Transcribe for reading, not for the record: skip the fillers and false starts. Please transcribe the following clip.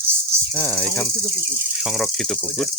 হ্যাঁ, এখান সংরক্ষিত পুকুর।